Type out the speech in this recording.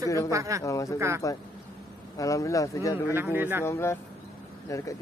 Keempat lah. Masuk keempat. Alhamdulillah sejak 2019 dah dekat.